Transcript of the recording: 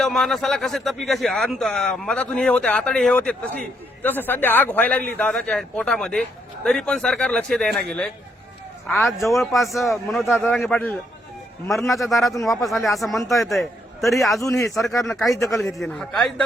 माणसाला कसे तपली कशी मधातून हे होते, आतडे हे होते, तसं सध्या आग व्हायला लागली दादाच्या पोटामध्ये, तरी पण सरकार लक्ष द्यायला गेलंय. आज जवळपास मनोज जरांगे पाटील मरणाच्या दारातून वापस आले असं म्हणता येत आहे, तरी अजूनही सरकारनं काहीच दखल घेतली नाही. काही.